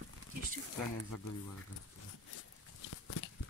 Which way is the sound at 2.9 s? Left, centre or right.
Left.